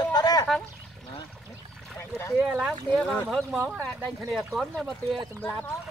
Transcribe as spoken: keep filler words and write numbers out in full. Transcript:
ទាឡើងទាមកហឹងហ្មងដេញគ្នាកុនមកទាសម្លាប់។